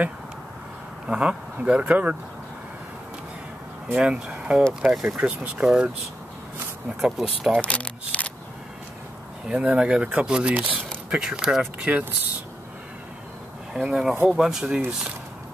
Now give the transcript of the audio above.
Got it covered. And a pack of Christmas cards and a couple of stockings. And then I got a couple of these Picturecraft kits. And then a whole bunch of these.